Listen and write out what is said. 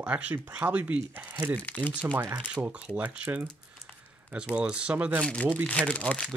Will actually probably be headed into my actual collection, as well as some of them will be headed up to the